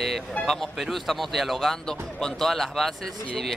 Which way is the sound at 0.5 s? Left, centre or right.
Centre.